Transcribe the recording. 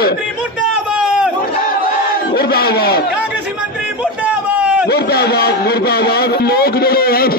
मुर्दाबाद, मुर्दाबाद। कांग्रेसी मंत्री मुर्दाबाद, मुर्दाबाद, मुर्दाबाद। लोक जेह्ड़े ऐ।